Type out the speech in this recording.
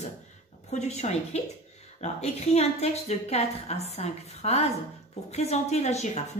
Production écrite. Alors, écris un texte de 4 à 5 phrases pour présenter la girafe.